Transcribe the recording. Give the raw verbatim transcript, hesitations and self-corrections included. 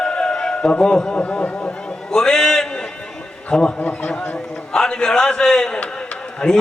બાપુ. ગોવિંદ. ખમા. આજ વેળા છે. હરી.